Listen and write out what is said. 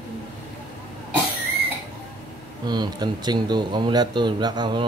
Kencing tuh, kamu lihat tuh di belakang.